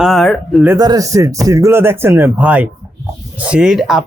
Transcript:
আর লেদারের সিটগুলো দেখছেন রে ভাই, সিট।